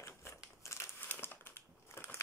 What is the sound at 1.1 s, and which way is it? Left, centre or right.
Crushing, left.